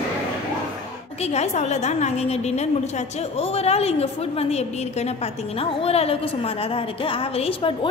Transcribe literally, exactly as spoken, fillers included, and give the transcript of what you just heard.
Okay guys, அவ்வளோதான். நாங்கள் இங்கே டின்னர் முடிச்சாச்சு. ஓவரால் இங்கே ஃபுட் வந்து எப்படி இருக்குன்னு பார்த்தீங்கன்னா ஓரளவுக்கு சுமாராக தான் இருக்குது, ஆவரேஜ். பட்.